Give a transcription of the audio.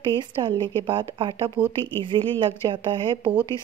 Paste डालने के बाद आटा बहुत ही इजीली लग जाता है, बहुत ही।